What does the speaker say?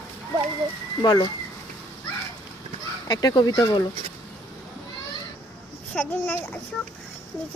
বলবো। বলো, একটা কবিতা বলো। স্বাধীনতা।